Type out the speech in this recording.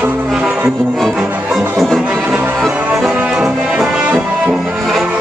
(no speech)